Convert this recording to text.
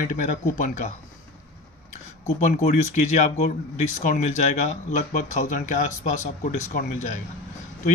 मेरा कूपन का coupon code use कीजिए, आपको डिस्काउंट मिल जाएगा, लगभग 1000 के आसपास आपको डिस्काउंट मिल जाएगा। तो।